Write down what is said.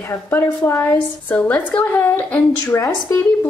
Have butterflies. So let's go ahead and dress baby